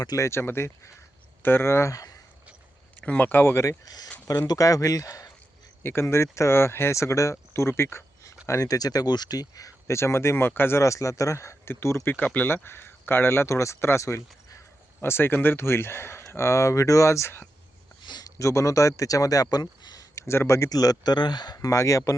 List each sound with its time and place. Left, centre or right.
0.2 s speech: left
3.0 s speech: left
3.8 s speech: left
4.4 s speech: left
5.8 s speech: left
8.4 s speech: left
12.1 s speech: left
15.0 s speech: left
18.0 s a sound: left
18.3 s speech: left
20.1 s speech: left
20.7 s speech: left
21.6 s speech: left